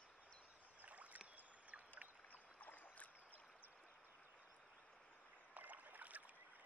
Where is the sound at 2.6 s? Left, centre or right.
Left.